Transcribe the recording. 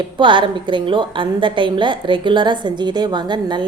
எப்போ ஆரம்பிக்கிறீங்களோ அந்த டைமில் ரெகுலராக செஞ்சுக்கிட்டே வாங்க.